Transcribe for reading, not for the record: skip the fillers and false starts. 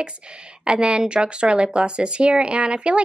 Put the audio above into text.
And then drugstore lip glosses here, and I feel like